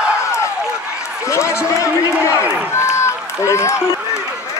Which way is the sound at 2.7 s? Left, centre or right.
Left.